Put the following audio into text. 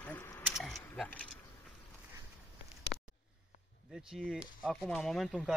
Gata. Deci, acum, în momentul în care